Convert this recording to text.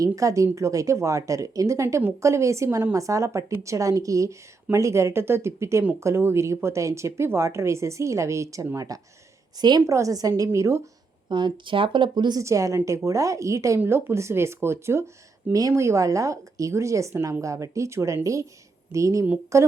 ఇంకా దీంట్లోకి అయితే వాటర్, ఎందుకంటే ముక్కలు వేసి మనం మసాలా పట్టించడానికి మళ్ళీ గరిటెతో తిప్పితే ముక్కలు విరిగిపోతాయని చెప్పి వాటర్ వేసేసి ఇలా వేయచ్చు అనమాట. సేమ్ ప్రాసెస్ అండి. మీరు చేపల పులుసు చేయాలంటే కూడా ఈ టైంలో పులుసు వేసుకోవచ్చు. మేము ఇవాళ ఇగురు చేస్తున్నాం కాబట్టి చూడండి, దీని ముక్కలు.